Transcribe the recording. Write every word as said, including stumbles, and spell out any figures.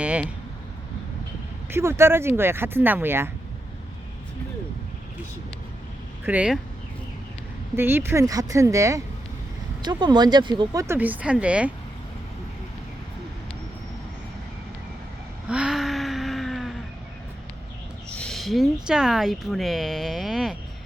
피고 떨어진 거야. 같은 나무야. 틀려요. 그래요? 근데 잎은 같은데 조금 먼저 피고 꽃도 비슷한데. 와, 진짜 이쁘네.